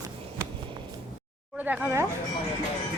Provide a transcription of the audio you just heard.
করে দেখাবে।